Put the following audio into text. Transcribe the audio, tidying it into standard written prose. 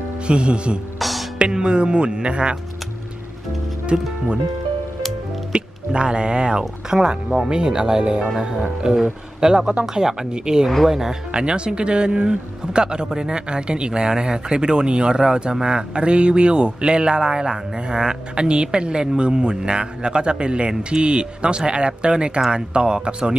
เป็นมือหมุนนะฮะ จึ๊บหมุน ปิ๊กได้แล้ว ข้างหลังมองไม่เห็นอะไรแล้วนะฮะ แล้วเราก็ต้องขยับอันนี้เองด้วยนะ 안녕 친구들 พบกับอโรปเรนาอาร์ตกันอีกแล้วนะฮะ คลิปวิดีโอนี้เราจะมารีวิวเลนส์ละลายหลังนะฮะ อันนี้เป็นเลนส์มือหมุนนะ แล้วก็จะเป็นเลนส์ที่ต้องใช้อะแดปเตอร์ในการต่อกับ Sony